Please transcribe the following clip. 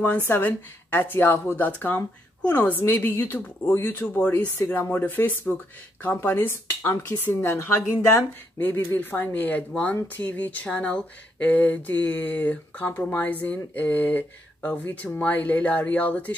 17@yahoo.com. Who knows, maybe YouTube or Instagram or the Facebook companies, I'm kissing and hugging them. Maybe will find me at one TV channel, the compromising with my Leila reality.